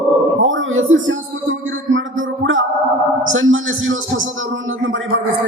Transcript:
ಅವರು ಹೆಸರು ಶಾಶ್ವತವಾಗಿರೋಕೆ ಮಾಡಿದವರು ಕೂಡ ಸನ್ಮಾನ್ಯ ಶ್ರೀನಿವಾಸ ಪ್ರಸಾದ್ ಅವರು ಅನ್ನೋದನ್ನ ಮರಿಬಾರ್ದು.